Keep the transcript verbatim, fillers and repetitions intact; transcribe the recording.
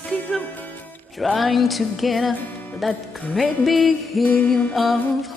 Still trying to get up that great big hill of.